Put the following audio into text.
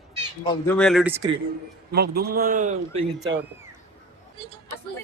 Magdum LED screen, Magdum ह्याचा वाटतं.